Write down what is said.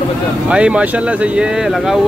भाई माशाल्लाह से ये लगा हुआ।